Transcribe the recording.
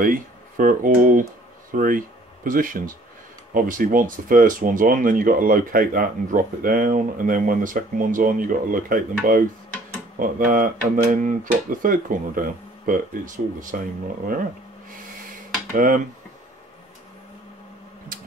For all three positions. Obviously, once the first one's on, then you've got to locate that and drop it down, and then when the second one's on, you've got to locate them both like that, and then drop the third corner down. But it's all the same right the way around.